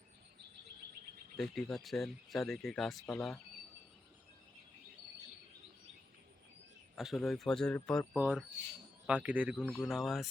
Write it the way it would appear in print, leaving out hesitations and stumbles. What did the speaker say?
দেখতেই পাচ্ছেন চারদিকে গাছপালা। আসলে ওই ফজরের পর পর পাখিদের গুনগুন আওয়াজ।